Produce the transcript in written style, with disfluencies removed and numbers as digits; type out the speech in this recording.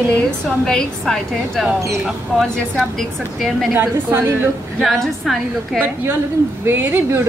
So I'm very excited. Of course, जैसे आप देख सकते हैं मैंने Rajasthani look, Rajasthani look है। But you are looking very beautiful.